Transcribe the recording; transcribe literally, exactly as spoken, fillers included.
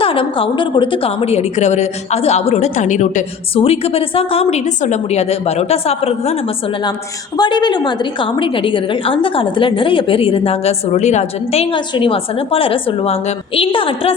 Santhanam counter கொடுத்து comedy அடிக்கிறவர், அது அவரோட தனி ரூட்டு. சூரிக்கு பெருசா காமெடின்னு சொல்ல முடியாது, பரோட்டா சாப்பிட்றது தான் நம்ம சொல்லலாம். வடிவேலு மாதிரி காமெடி நடிகர்கள் அந்த காலத்துல நிறைய பேர் இருந்தாங்க. சுருளிராஜன், தேங்காய் ஸ்ரீனிவாசன் பலரை சொல்லுவாங்க. இந்த அட்ரா.